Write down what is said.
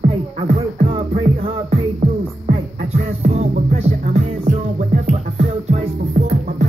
Hey, I work hard, pray hard, pay dues. Hey, I transform with pressure, I'm hands on with effort. I failed twice before. My